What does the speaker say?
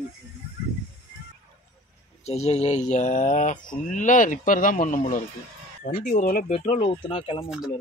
ஐயா, ஃபுல்லாக ரிப்பேர் தான் பண்ணும் போல இருக்குது. வண்டி ஒரு வேளை பெட்ரோல் ஊற்றுனா கிளம்பும் போல.